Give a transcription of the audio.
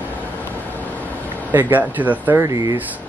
It got into the 30s.